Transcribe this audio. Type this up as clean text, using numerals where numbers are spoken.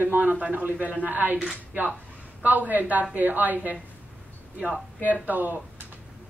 Maanantaina oli vielä nämä äidit ja kauhean tärkeä aihe ja kertoo.